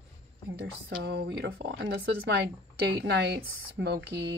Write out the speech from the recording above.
I think they're so beautiful. And this is my date night smoky